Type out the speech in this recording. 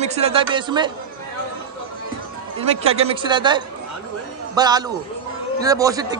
Mix रहता है base में, इसमें क्या क्या मिक्स रहता है? बस आलू। ये बहुत सी।